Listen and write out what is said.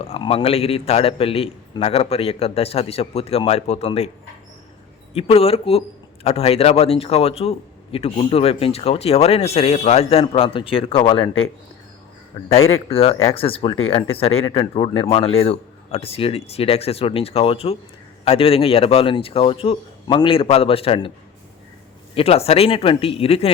మంగళగిరి, తాడేపల్లి నగరపరి యొక్క దశ దిశ పూర్తిగా మారిపోతుంది. ఇప్పటి వరకు అటు హైదరాబాద్ నుంచి కావచ్చు, ఇటు గుంటూరు వైపు నుంచి కావచ్చు, ఎవరైనా సరే రాజధాని ప్రాంతం చేరుకోవాలంటే డైరెక్ట్గా యాక్సెసిబిలిటీ అంటే సరైనటువంటి రోడ్డు నిర్మాణం లేదు. అటు seed access road నుంచి కావచ్చు, అదేవిధంగా ఎర్రబాలు నుంచి కావచ్చు, మంగళగిరి పాత బస్టాండ్, ఇట్లా సరైనటువంటి ఇరుకైన.